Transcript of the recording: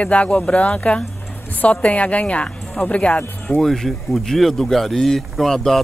Da Água Branca só tem a ganhar. Obrigado. Hoje, o Dia do Gari, é uma data.